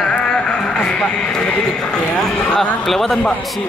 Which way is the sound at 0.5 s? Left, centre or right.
Centre.